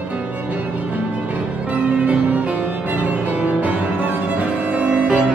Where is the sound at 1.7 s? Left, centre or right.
Right.